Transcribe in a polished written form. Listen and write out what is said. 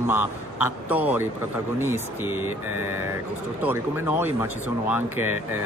Attori, protagonisti, costruttori come noi, ma ci sono anche